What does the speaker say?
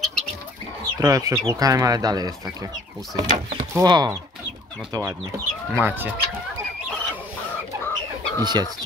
Trochę przepłukałem, ale dalej jest takie usychane. Wow, no to ładnie. Macie. I siedźcie.